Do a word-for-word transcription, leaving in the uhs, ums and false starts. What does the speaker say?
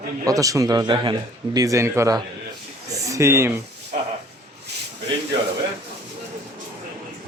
কত সুন্দর দেখেন ডিজাইন করা সিম।